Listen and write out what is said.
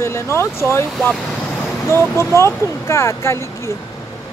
Na ọ chọọ ịgbapụ n'okpomọkụ nke a akaligie.